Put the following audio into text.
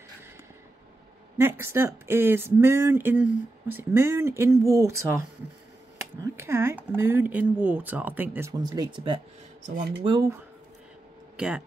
Next up is Moon in, what's it? Moon in Water. Okay, Moon in Water. I think this one's leaked a bit, so I will get